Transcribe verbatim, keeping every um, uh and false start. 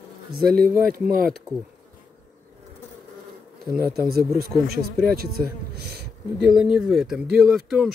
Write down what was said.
Заливать матку. Она там за бруском сейчас прячется. Но дело не в этом. Дело в том,